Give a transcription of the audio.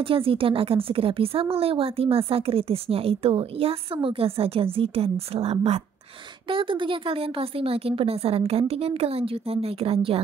Zidan akan segera bisa melewati masa kritisnya itu. Ya, semoga saja Zidan selamat. Dan tentunya kalian pasti makin penasaran kan dengan kelanjutan naik ranjang.